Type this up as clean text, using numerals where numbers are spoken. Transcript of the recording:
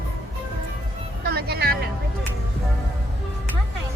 แต่มันจะนานหน่อยค่อยเจอ ฮะไหน